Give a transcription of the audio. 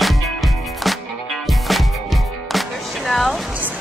There's Chanel.